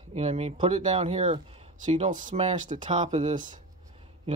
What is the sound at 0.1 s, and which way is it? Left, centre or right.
Speech, right.